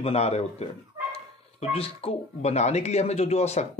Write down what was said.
बना रहे होते हैं। तो जिसको बनाने के लिए हमें जो जो आवश्यकता।